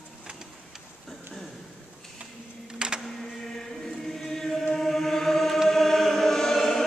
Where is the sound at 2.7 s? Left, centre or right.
Right.